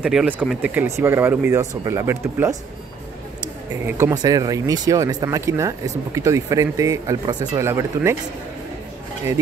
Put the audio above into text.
Anterior les comenté que les iba a grabar un video sobre la Vertu Plus. Cómo hacer el reinicio en esta máquina. Es un poquito diferente al proceso de la Vertu Next.